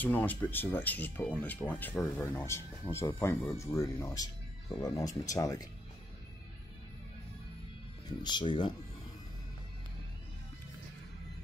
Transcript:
Some nice bits of extras put on this bike. It's very, very nice. Also, the paintwork's really nice. Got that nice metallic. You can see that.